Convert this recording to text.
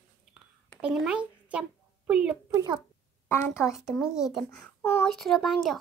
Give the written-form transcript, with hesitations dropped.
Benim yiyeceğim. Pullu pullu. Ben tostumu yedim. Oy, sıra bende.